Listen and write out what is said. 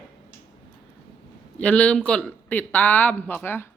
อย่าลืมกดติดตามบอกนะ